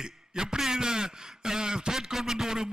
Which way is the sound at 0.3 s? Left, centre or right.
Centre.